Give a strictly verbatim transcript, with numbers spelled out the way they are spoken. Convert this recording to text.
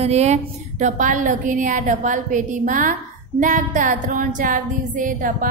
ટપાલ લખીને આ ટપાલ પેટીમાં નાખતા. ત્રણ ચાર દિવસે ટપાલ.